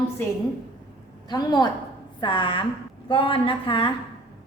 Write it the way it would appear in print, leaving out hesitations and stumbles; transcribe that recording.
สิน ทั้งหมด 3 ก้อนนะคะ